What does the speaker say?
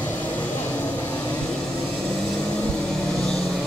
(no speech)